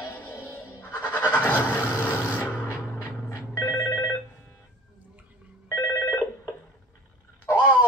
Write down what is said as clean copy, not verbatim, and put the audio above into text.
Hello?